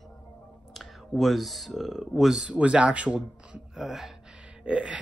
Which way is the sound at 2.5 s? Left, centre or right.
Centre.